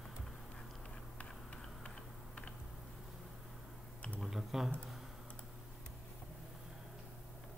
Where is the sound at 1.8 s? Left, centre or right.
Centre.